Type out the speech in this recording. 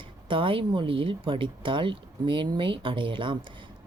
தாய்மொழியில் படித்தால் மேன்மை அடையலாம்.